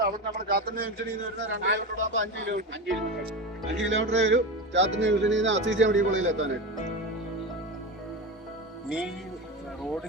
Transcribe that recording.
അവിടെ നമ്മുടെ ചാത്തന്നൂർ ജംഗ്ഷനിൽ നിന്ന് വരുന്ന 2 കിലോമീറ്റർ, അപ്പോൾ 5 കിലോമീറ്റർ, 5 കിലോമീറ്റർ വരും ചാത്തന്നൂർ ജംഗ്ഷനിൽ നിന്ന് അസീസിയ മെഡിക്കൽ കോളേജിൽ എത്താനായിട്ട്. ഇനി റോഡ്.